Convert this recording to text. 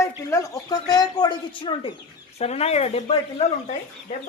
పిల్లలు ఒక్కొక్కే కోడికి ఇచ్చిన ఉంటాయి, సరేనా? ఇక్కడ 70 పిల్లలు ఉంటాయి. 70.